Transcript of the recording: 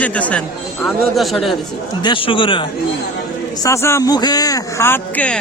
যেতেছেন? আমিও 150 টাকা দিছি। 150 করে। চাচা মুখে হাত কে?